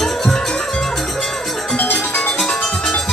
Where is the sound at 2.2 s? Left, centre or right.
Centre.